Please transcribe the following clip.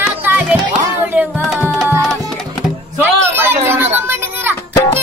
வெட்டி விடுங்க.